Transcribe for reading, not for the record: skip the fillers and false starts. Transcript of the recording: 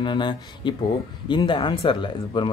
என்னென்ன? இப்போது இந்த ஆன்சரில் இது இப்போ நம்ம